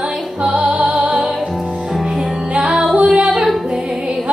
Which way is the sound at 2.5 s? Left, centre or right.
Right.